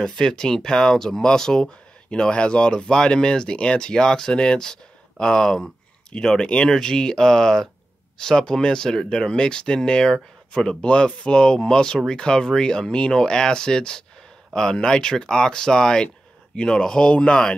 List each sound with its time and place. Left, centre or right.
0.0 s speech: centre